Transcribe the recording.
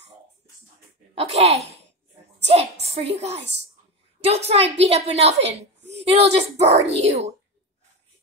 Okay, tip for you guys. Don't try and beat up an oven. It'll just burn you.